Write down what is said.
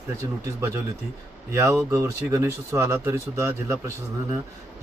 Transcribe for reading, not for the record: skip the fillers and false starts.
असल्याची नोटीस बजावली होती. या वर्षी गणेशोत्सव आला तरीसुद्धा जिल्हा प्रशासनानं.